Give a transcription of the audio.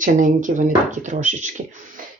Печененькі вони такі трошечки.